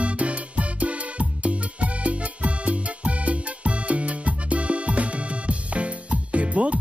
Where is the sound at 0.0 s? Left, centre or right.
Right.